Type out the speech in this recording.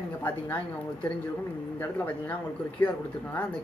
நீங்கள் பார்த்தீங்கன்னா இங்கே உங்களுக்கு தெரிஞ்சிருக்கும். இந்த இடத்துல பார்த்தீங்கன்னா உங்களுக்கு ஒரு QR கொடுத்துருக்காங்க. அந்த